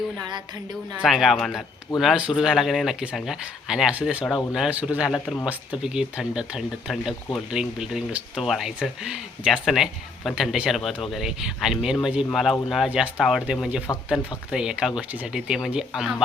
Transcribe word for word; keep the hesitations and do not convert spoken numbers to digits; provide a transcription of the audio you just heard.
उन्हाळा, थंड उन्हाळा. सांगा आम्हाला, उन्हाळा सुरू झाला का नाही नक्की सांगा. आणि असू दे सोडा, उन्हाळा सुरू झाला तर मस्तपैकी थंड थंड थंड कोल्ड्रिंक बिल्ड्रिंक नुसतं वळायचं, जास्त नाही पण थंड सरबत वगैरे. आणि मेन म्हणजे मला उन्हाळा जास्त आवडते म्हणजे फक्त आणि फक्त एका गोष्टीसाठी, ते म्हणजे आंबा.